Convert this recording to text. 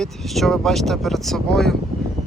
Що ви бачите перед собою?